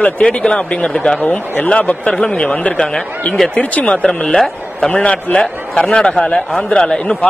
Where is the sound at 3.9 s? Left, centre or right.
Centre.